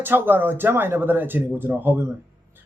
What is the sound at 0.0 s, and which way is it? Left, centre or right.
Speech, right.